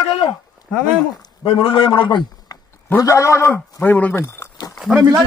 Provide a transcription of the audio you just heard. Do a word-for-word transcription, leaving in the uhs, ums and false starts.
भाई मनोज भाई, मनोज भाई, मनोज भाई आ जाओ, आ जाओ भाई, मनोज भाई। अरे मिला।